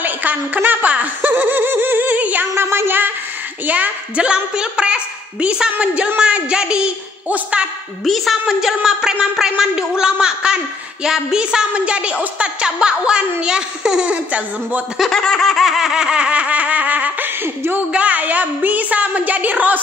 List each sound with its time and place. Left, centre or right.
0.0 s snicker: right
2.5 s a sound: right
3.6 s a woman's voice: right
4.2 s a woman's voice: centre
7.2 s a woman's voice: right
8.0 s a woman's voice: centre
8.5 s a woman's voice: centre
14.0 s a woman's voice: right
15.0 s snicker: centre; by 17.3 s right
17.4 s a woman's voice: right
17.9 s a woman's voice: right